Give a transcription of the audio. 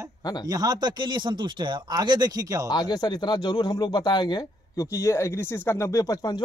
है ना। यहाँ तक के लिए संतुष्ट है, आगे देखिए क्या होता है। आगे सर इतना जरूर हम लोग बताएंगे, क्योंकि ये एग्रीसीज का 90-55 जो।